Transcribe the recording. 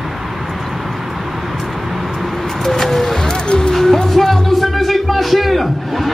Bonsoir, nous c'est Music Machine.